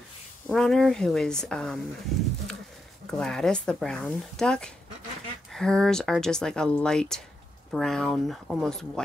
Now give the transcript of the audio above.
runner, who is Gladys, the brown duck. Hers are just like a light brown, almost white.